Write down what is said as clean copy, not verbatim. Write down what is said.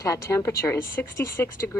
Temperature is 66 degrees.